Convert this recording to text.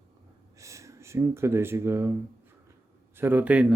싱크대 지금 새로 돼 있는.